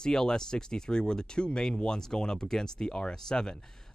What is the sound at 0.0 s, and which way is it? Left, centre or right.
Speech, centre.